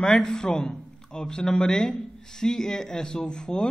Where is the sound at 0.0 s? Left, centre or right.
Centre.